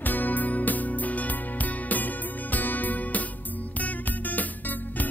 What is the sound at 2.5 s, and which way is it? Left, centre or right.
Music, left.